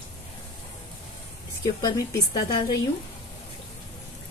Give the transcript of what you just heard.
इसके ऊपर मैं पिस्ता डाल रही हूँ।